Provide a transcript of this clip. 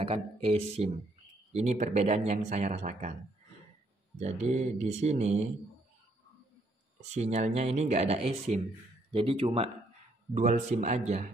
eSIM. Ini perbedaan yang saya rasakan. Jadi di sini sinyalnya ini nggak ada eSIM, jadi cuma dual SIM aja.